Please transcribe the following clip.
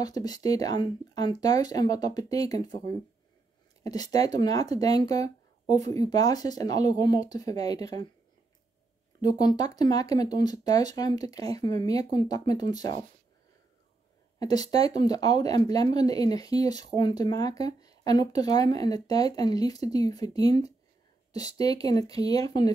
Te besteden aan thuis en wat dat betekent voor u. Het is tijd om na te denken over uw basis en alle rommel te verwijderen. Door contact te maken met onze thuisruimte krijgen we meer contact met onszelf. Het is tijd om de oude en belemmerende energieën schoon te maken en op te ruimen en de tijd en liefde die u verdient te steken in het creëren van de